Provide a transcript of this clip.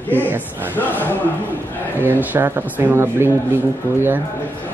PSR. Ayan siya. Tapos may mga bling-bling po yan.